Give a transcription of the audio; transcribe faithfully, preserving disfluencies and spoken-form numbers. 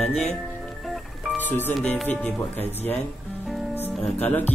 Sebenarnya Susan David dia buat kajian, uh, kalau